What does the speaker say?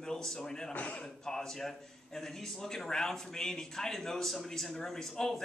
Middle of sewing it. I'm not going to pause yet. And then he's looking around for me, and he kind of knows somebody's in the room. And he's, oh,